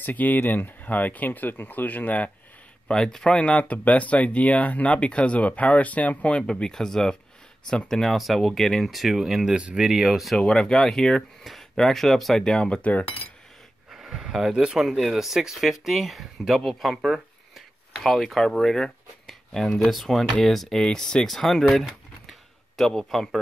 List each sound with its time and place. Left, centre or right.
0.0 s speech: left
2.9 s speech: centre; by 6.4 s left
6.4 s speech: centre
9.6 s speech: right
9.8 s speech: centre
10.4 s speech: centre
13.9 s a sound: centre
14.5 s speech: centre
14.8 s speech: centre